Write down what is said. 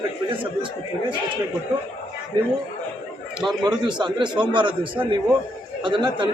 ಇನ್ಸ್ಪೆಕ್ಟರ್ಗೆ, ಸಬ್ ಇನ್ಸ್ಪೆಕ್ಟರ್ಗೆ ಸೂಚನೆ ಕೊಟ್ಟು, ನೀವು ಮರುದಿವಸ, ಅಂದರೆ ಸೋಮವಾರ ದಿವಸ ನೀವು ಅದನ್ನು ತನಿಖೆ.